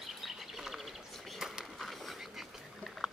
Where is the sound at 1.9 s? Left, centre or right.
Centre.